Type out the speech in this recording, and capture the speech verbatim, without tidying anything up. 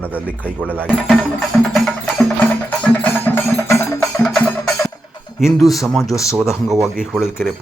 ಕೈಗೊಳ್ಳಲಾಗಿತ್ತು. ಹಿಂದೂ ಸಮಾಜೋತ್ಸವದ ಅಂಗವಾಗಿ ಹೊಳಲ್ಕೆರೆ.